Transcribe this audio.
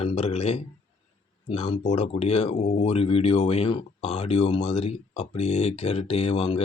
நண்பர்களே, நாம் போடக்கூடிய ஒவ்வொரு வீடியோவையும் ஆடியோ மாதிரி அப்படியே கேட்டுகிட்டே வாங்க.